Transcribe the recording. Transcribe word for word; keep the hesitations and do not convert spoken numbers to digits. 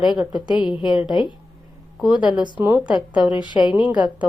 ತಡೆಗಟ್ಟುತ್ತೆ ಈ hair dye. ಕೂದಲು smooth ಆಗ್ತಾವ್ರಿ, shining ಆಗ್ತಾವೆ.